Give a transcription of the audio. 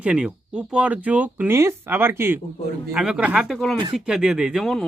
নিও, উপর যোগ নিচ আবার কি, আমি একটা হাতে কলমে শিক্ষা দিয়ে দিই। যেমন।